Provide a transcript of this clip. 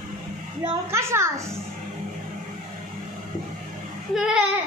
Lanka sauce.